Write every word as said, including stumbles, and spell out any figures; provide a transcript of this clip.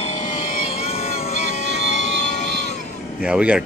Yeah, we got a